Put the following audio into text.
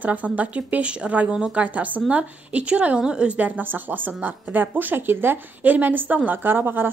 Ətrafındakı 5 rayonu qaytarsınlar, 2 rayonu özlərinə saxlasınlar və bu şəkildə Ermənistanla Qarabağ.